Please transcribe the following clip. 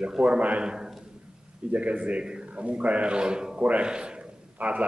A kormány igyekezzék a munkájáról korrekt, átlátható.